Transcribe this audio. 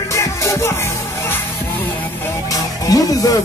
You deserve.